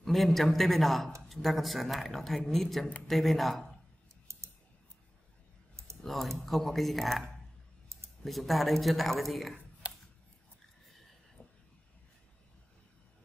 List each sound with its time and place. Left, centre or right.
0.0 s speech: centre
4.3 s clicking: right
6.0 s speech: centre